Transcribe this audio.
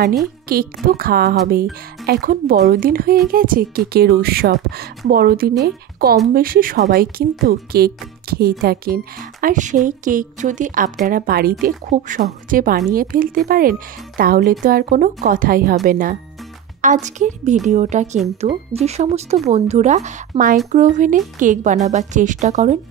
মানে কেক তো খাওয়া হবেই। এখন বড়দিন হয়ে গেছে, কেকের উৎসব। বড়দিনে কম বেশি সবাই কিন্তু কেক খেয়ে থাকেন, আর সেই কেক যদি আপনারা বাড়িতে খুব সহজে বানিয়ে ফেলতে পারেন তাহলে তো আর কোনো কথাই হবে না। আজকের ভিডিওটা কিন্তু যে সমস্ত বন্ধুরা মাইক্রোওভেনে কেক বানাবার চেষ্টা করেন।